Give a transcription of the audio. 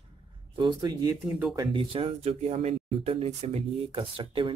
तो दोस्तों ये थी दो कंडीशंस जो कि हमें न्यूटन रिंग से मिली है, कंस्ट्रक्टिव।